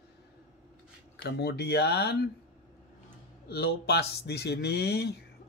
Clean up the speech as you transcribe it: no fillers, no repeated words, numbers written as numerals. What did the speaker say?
Kemudian low pass di sini.